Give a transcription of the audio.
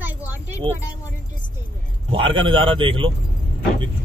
वो बाहर का नज़ारा देख लो।